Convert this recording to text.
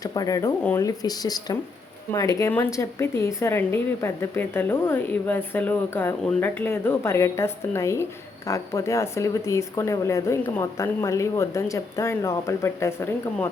ఇష్టపడాడు, only fish ఇష్టం. అడిగామని చెప్పి తీసారండి. ఇవి పెద్ద పీతలు, ఇవి అసలు ఉండట్లేదు, పరిగెట్టేస్తున్నాయి. కాకపోతే అసలు ఇవి తీసుకొని ఇవ్వలేదు. ఇంకా మొత్తానికి మళ్ళీ వద్దని చెప్తే ఆయన లోపల పెట్టేశారు. ఇంకా.